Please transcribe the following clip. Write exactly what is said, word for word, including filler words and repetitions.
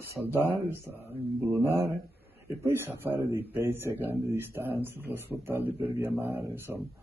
Saldare, sa imbulonare e poi sa fare dei pezzi a grandi distanze, trasportarli per via mare, insomma.